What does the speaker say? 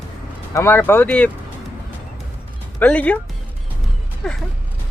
અમારે ભવદીપ પલ્લી ગયો.